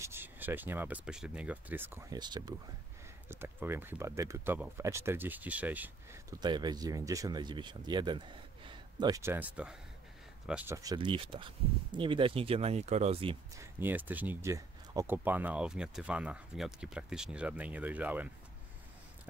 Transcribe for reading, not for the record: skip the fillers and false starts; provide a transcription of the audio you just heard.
6 nie ma bezpośredniego wtrysku. Jeszcze był, że tak powiem, chyba debiutował w E46. Tutaj w E90, E91. Dość często, zwłaszcza w przedliftach. Nie widać nigdzie na niej korozji. Nie jest też nigdzie okopana, owniotywana. Wniotki praktycznie żadnej nie dojrzałem.